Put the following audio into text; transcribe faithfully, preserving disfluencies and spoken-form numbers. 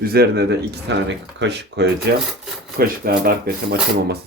Üzerine de iki tane kaşık koyacağım. Bu kaşıklar da arkadaşlarım açılmaması.